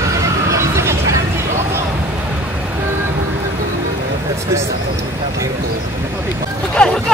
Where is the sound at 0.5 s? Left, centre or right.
Right.